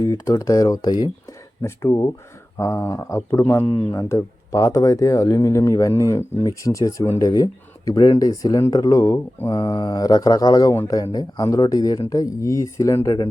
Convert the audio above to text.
వీటితో తయారవుతాయి. నెక్స్ట్ అప్పుడు మనం అంటే పాతవైతే అల్యూమినియం ఇవన్నీ మిక్సింగ్ చేసి ఉండేవి. ఇప్పుడు ఏంటంటే ఈ సిలిండర్లు రకరకాలుగా ఉంటాయండి. అందులో ఇది ఏంటంటే ఈ సిలిండర్ ఏంటంటే.